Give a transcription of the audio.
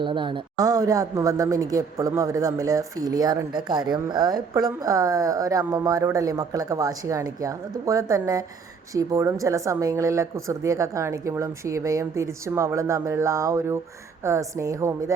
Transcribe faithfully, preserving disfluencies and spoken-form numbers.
ഉള്ളതാണ്. ആ ഒരു ആത്മബന്ധം എനിക്ക് എപ്പോഴും അവർ തമ്മിൽ ഫീൽ ചെയ്യാറുണ്ട്. കാര്യം എപ്പോഴും ഒരമ്മമാരോടല്ലേ മക്കളൊക്കെ വാശി കാണിക്കുക. അതുപോലെ തന്നെ ഷീബോടും ചില സമയങ്ങളിൽ കുസൃതിയൊക്കെ കാണിക്കുമ്പോഴും ഷീബയും തിരിച്ചും അവളും തമ്മിലുള്ള ആ ഒരു സ്നേഹവും ഇത്.